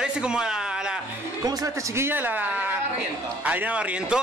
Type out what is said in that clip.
Parece como a la... ¿Cómo se llama esta chiquilla? La Adriana Barrientos. Adriana Barrientos.